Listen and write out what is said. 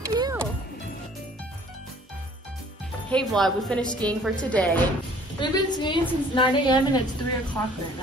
Hey vlog, we finished skiing for today. We've been skiing since 9 a.m. and it's 3 o'clock right now.